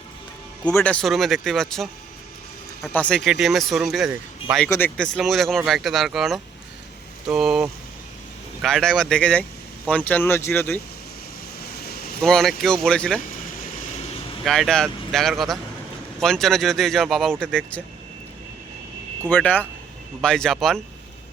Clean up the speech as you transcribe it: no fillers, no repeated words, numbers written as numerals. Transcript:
কুবোটার শোরুমে দেখতেই পাচ্ছ, আর পাশেই কেটিএমের শোরুম, ঠিক আছে। বাইকও দেখতে এসেছিলাম, ওই দেখো আমার বাইকটা দাঁড় করানো। তো গাড়িটা একবার দেখে যাই, 5502। তোমরা অনেক কেউ বলেছিলে গাড়িটা দেখার কথা। 5502, এই যে আমার বাবা উঠে দেখছে। কুবোটা বাই জাপান।